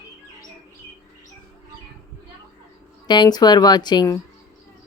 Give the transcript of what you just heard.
Thanks for watching.